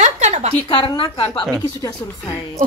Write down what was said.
Kan, Pak? Dikarenakan Pak Miki sudah survei.